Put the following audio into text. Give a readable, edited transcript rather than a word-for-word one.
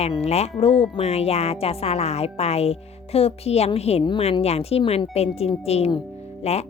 งและรูปมายาจะสลายไป เธอเพียงเห็นมันอย่างที่มันเป็นจริงๆ และ